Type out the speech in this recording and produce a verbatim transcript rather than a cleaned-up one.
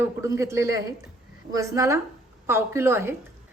उकडून घेतलेले आहेत. वजनाला पाव किलो आहेत.